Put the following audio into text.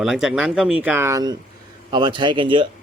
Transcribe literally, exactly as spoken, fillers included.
หลังจากนั้นก็มีการเอามาใช้กันเยอะ